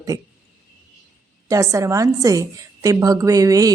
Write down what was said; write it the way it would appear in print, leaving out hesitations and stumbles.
त्या सर्वांचे ते भगवे वेश.